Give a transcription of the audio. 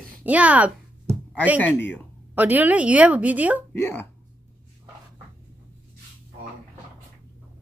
Yeah. I send you. Oh, really? You have a video? Yeah.